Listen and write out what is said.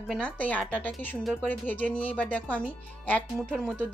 না, তাই আটাটাকে সুন্দর করে ভেজে নিয়ে এবার দেখো আমি এক মুঠোর মতো।